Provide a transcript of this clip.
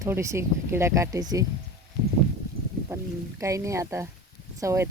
थोडीशी किडा काटेची, पण काही नाही, आता सवय.